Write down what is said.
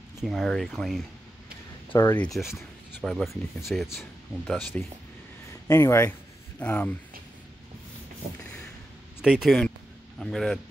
Keep my area clean. It's already just by looking, you can see it's a little dusty. Anyway, stay tuned. I'm gonna